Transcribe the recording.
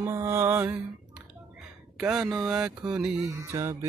কেন এখনই যাবে?